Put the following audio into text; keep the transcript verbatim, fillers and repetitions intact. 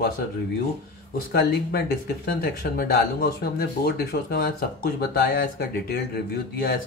Washer review, उसका link मैं description section में डालूंगा। उसमें हमने boat dish washer के बारे में सब कुछ बताया, इसका डिटेल्ड रिव्यू दिया।